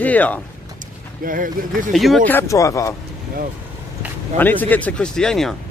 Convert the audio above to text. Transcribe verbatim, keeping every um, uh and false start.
Here. Yeah, this is Are you a cab driver? No. I need to get to Christiania.